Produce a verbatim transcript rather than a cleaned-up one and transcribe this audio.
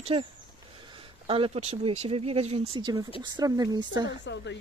Ale potrzebuję się wybiegać, więc idziemy w ustronne miejsce.